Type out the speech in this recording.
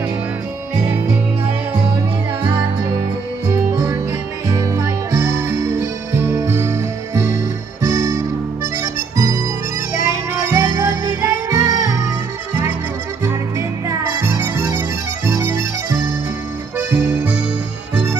Me resignaré a olvidarte porque me fallaste. Y ahí nos vemos, mi reina, Carlos Armenta.